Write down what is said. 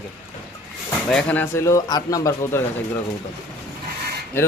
ভাই এখানে আছে হলো 8 নাম্বার কবুতর কাছে এক জোড়া কবুতর।